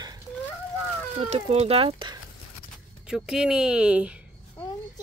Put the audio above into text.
What do you call that? Zucchini.